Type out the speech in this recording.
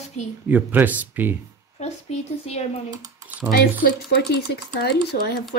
P. You press P. Press P to see your money. So I have clicked 46 times, so I have